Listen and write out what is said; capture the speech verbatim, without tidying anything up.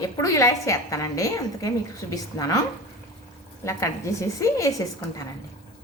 ఎప్పుడు ఇలా చేస్తానండి, అందుకే మీకు చూపిస్తున్నాను. ఇలా కట్ చేసేసి వేసేసుకుంటానండి.